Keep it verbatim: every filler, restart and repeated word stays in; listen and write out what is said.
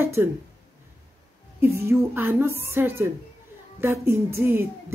If you are not certain that indeed.